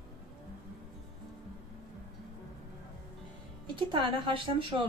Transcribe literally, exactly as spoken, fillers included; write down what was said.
İki tane haşlamış olduğum